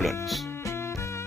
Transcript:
Colonos.